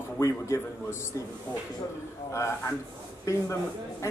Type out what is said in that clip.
We were given was Stephen Hawking, and Beamdom.